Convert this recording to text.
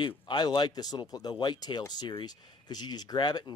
I like this little, the whitetail series, because you just grab it and